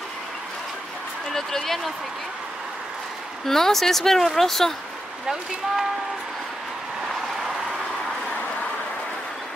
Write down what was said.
El otro día no sé qué. No, se ve súper borroso. La última.